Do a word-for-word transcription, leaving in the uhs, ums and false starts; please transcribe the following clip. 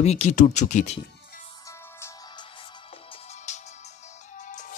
की टूट चुकी थी।